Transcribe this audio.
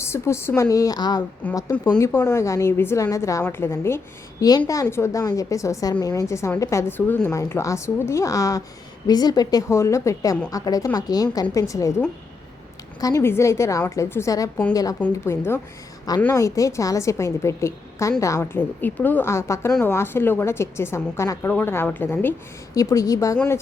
పుస్సుమని ఆ మొత్తం పొంగిపోవడమే కానీ విజిల్ అనేది రావట్లేదండి. ఏంటా అని చూద్దామని చెప్పేసి ఒకసారి మేమేం చేసామంటే, పెద్ద సూది ఉంది మా ఇంట్లో, ఆ సూది ఆ విజిల్ పెట్టే హోల్లో పెట్టాము. అక్కడైతే మాకు ఏం కనిపించలేదు, కానీ విజిల్ అయితే రావట్లేదు. చూసారా పొంగి ఎలా పొంగిపోయిందో. అన్నం అయితే చాలాసేపు అయింది పెట్టి, కానీ రావట్లేదు. ఇప్పుడు ఆ పక్కన ఉన్న వాషర్లో కూడా చెక్ చేసాము, కానీ అక్కడ కూడా రావట్లేదండి. ఇప్పుడు ఈ భాగంలో.